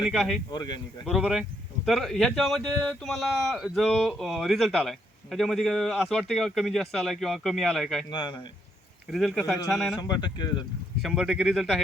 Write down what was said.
आहे. ऑर्गॅनिक आहे. बरोबर आहे. तर ह्याच्यामध्ये तुम्हाला जो रिझल्ट आलाय, ह्याच्यामध्ये असं वाटतं का कमी जास्त आलाय किंवा कमी आलाय काय? नाही नाही. रिझल्ट कसा आहे? छान आहे ना? 100% रिझल्ट. 100% रिझल्ट आहे.